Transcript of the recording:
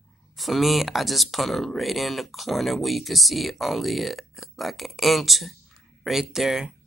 For me, I just put them right in the corner where you can see only like an inch right there.